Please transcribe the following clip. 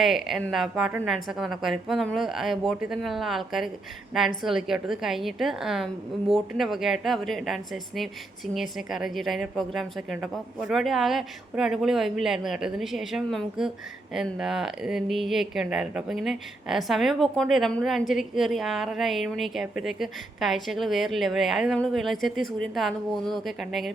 എന്താ പാട്ടും ഡാൻസൊക്കെ നടക്കുമായിരുന്നു. ഇപ്പോൾ നമ്മൾ ബോട്ടിൽ തന്നെയുള്ള ആൾക്കാർ ഡാൻസ് കളിക്കും കേട്ടോ. ഇത് കഴിഞ്ഞിട്ട് ബോട്ടിന്റെ വകയായിട്ട് അവർ ഡാൻസേഴ്സിനെയും സിംഗേഴ്സിനെയൊക്കെ അറേഞ്ച് ചെയ്തിട്ട് അതിന്റെ പ്രോഗ്രാംസൊക്കെ ഉണ്ട്. അപ്പോൾ പരിപാടി ആകെ ഒരു അടിപൊളി വൈബിലായിരുന്നു കേട്ടോ. ഇതിന് ശേഷം നമുക്ക് എന്താ DJ ഒക്കെ ഉണ്ടായിരുന്നു കേട്ടോ. അപ്പോൾ ഇങ്ങനെ സമയം പോയിക്കൊണ്ട് നമ്മളൊരു 5:30-ക്ക് കയറി 6:30 7 മണിയൊക്കെ ആയപ്പോഴത്തേക്ക് കാഴ്ചകൾ വേറെ ലെവലായി. ആദ്യം നമ്മൾ വെളിച്ചത്തിൽ സൂര്യൻ താഴ്ന്നു പോകുന്നതൊക്കെ കണ്ടെങ്കിൽ.